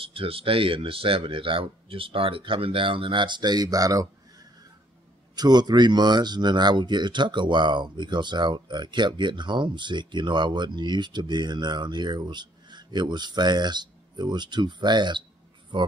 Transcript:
To stay in the 70s. I just started coming down and I'd stay about 2 or 3 months, and then I would get, it took a while because I kept getting homesick. You know, I wasn't used to being down here. It was fast. It was too fast for